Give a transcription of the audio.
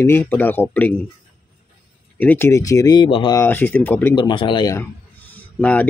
Ini pedal kopling. Ini ciri-ciri bahwa sistem kopling bermasalah ya. Nah,